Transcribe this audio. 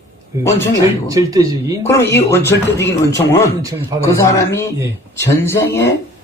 은총이 아니고. 절대적인 그럼 이 절대적인 은총은 은총을 받아야 그 사람이 예. 전생에.